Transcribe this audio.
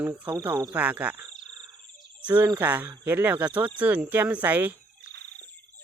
ของท้องฟ้ากะ ซื่นค่ะ เห็นแล้วก็สดชื่นแจ่มใส